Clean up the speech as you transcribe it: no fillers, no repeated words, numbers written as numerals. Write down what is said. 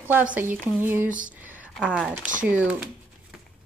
Gloves that you can use to